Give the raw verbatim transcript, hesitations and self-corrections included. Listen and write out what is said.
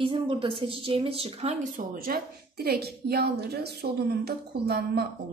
Bizim burada seçeceğimiz şık hangisi olacak? Direkt yağları solunumda kullanma olacak.